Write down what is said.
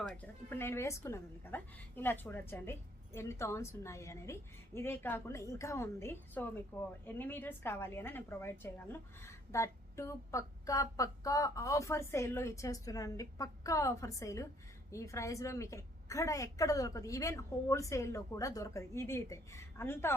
Provide చేస్తాను. ఇప్పుడు నేను వేసుకున్నది ఉంది కదా, ఇలా చూడొచ్చండి ఎన్ని థాన్స్ ఉన్నాయి అనేది. ఇదే కాకుండా ఇంకా ఉంది. సో మీకు ఎన్ని మీటర్స్ కావాలి అని నేను ప్రొవైడ్ చేయగలను. That పక్కా పక్కా ఆఫర్ సేల్లో ఇచ్చేస్తున్నానండి. పక్కా ఆఫర్ సేల్. ఈ ప్రైస్లో మీకు ఎక్కడ ఎక్కడ దొరకదు, ఈవెన్ హోల్సేల్లో కూడా దొరకదు. ఇది అయితే అంత.